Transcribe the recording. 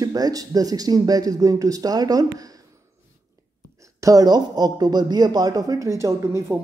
Batch. The 16th batch is going to start on 3rd of October. Be a part of it. Reach out to me for